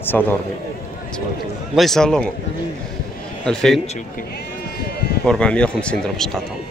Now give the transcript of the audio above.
49 تبارك الله، الله يسهل لهم. 2450 درهم باش قاطع.